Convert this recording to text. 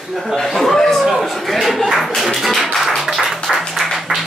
Okay?